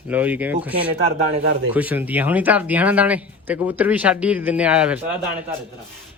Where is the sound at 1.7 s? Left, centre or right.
Centre.